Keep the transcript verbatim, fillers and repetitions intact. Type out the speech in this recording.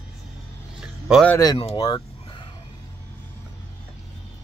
Well, that didn't work.